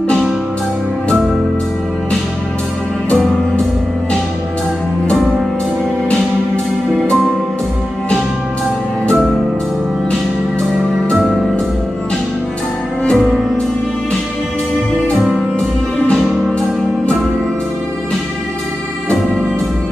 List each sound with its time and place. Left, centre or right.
13.0 s music: centre